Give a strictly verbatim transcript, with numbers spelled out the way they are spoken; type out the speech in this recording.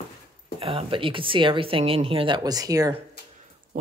Uh, but you could see everything in here that was here.